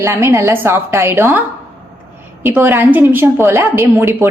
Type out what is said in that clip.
எல்லாமே நல்லா சாஃப்ட் ஆயிடும். இப்போ ஒரு 5 நிமிஷம் போல அப்படியே மூடி போட்டு.